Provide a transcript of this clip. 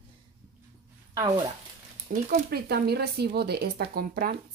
Ahora, mi comprita, mi recibo de esta compra.